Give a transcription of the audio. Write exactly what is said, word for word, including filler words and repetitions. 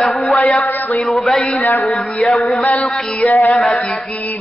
هو يفصل بينهم يوم القيامة.